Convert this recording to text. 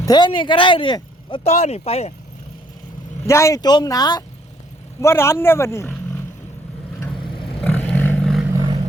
เทนี่ก็ได้นี่ เอาต่อนี่ไป อย่าให้จมนะ บ่ดันเด้อบัดนี้